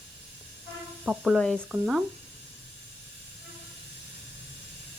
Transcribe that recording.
పప్పులో వేసుకుందాం.